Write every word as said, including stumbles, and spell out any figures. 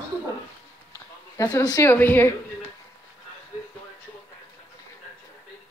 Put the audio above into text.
Nothing to see over here.